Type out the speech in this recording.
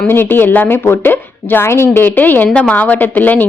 Community எல்லாமே போட்டு joining date, எந்த மாவட்டத்தில் நீங்கள்.